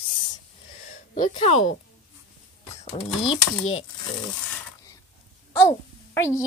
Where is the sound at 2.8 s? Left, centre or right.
Left.